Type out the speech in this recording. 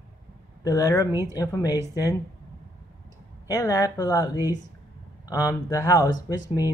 The letter means information. And last but not least, the house, which means